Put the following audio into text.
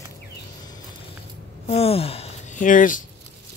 Here's